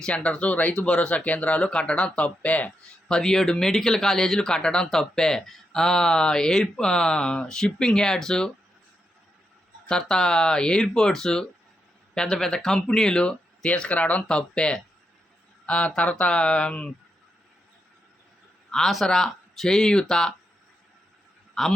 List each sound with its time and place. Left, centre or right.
0.0 s speech: centre
3.1 s speech: centre
9.9 s speech: centre
13.7 s speech: left
18.7 s speech: centre
21.6 s speech: centre